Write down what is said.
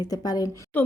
নিতে পারেন। তো।